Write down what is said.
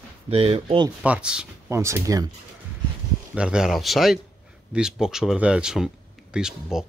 The old parts, once again, they're there outside. This box over there is from this box.